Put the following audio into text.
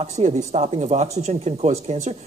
The stopping of oxygen can cause cancer.